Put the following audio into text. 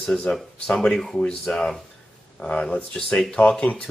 This is somebody who is, let's just say, talking to